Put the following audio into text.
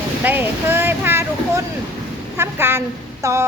ได้เคยพาทุกคนทำการต่อ